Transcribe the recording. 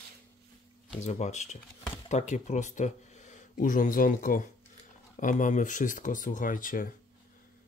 Zobaczcie, takie proste urządzonko, a mamy wszystko, słuchajcie.